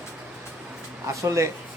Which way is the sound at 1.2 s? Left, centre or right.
Right.